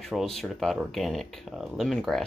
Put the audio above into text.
Naturals Certified Organic Lemongrass.